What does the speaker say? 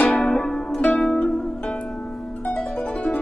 (no speech)